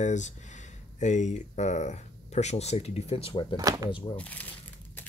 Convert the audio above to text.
As a personal safety defense weapon as well.